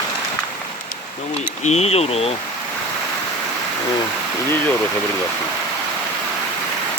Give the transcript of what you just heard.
너무 인위적으로 돼버린 것 같습니다.